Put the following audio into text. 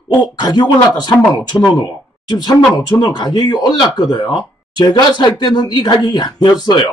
가격 올랐다. 35,000원으로. 지금 35,000원 가격이 올랐거든요. 제가 살 때는 이 가격이 아니었어요.